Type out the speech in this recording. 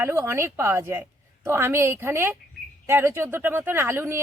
আলু অনেক পাওয়া যায়। তো আমি এইখানে 13-14টা মতন আলু নিয়ে।